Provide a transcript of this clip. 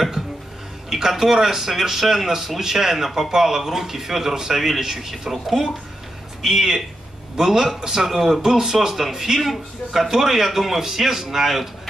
И которая совершенно случайно попала в руки Федору Савельевичу Хитруку, и был создан фильм, который, я думаю, все знают.